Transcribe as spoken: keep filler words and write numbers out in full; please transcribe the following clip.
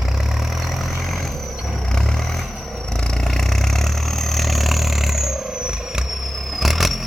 (no speech)